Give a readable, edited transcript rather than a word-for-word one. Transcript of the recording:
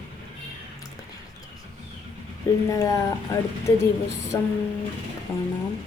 പിന്നെ അടുത്ത ദിവസം കാണാം.